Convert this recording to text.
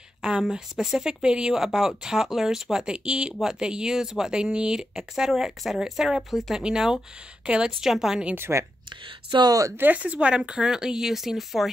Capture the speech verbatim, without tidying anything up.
um, specific video about toddlers, what they eat, what they use, what they need, et cetera, et cetera, et cetera, please let me know. Okay, let's jump on into it. So this is what I'm currently using for